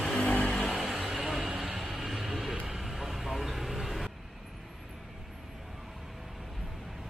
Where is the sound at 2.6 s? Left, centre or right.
Centre.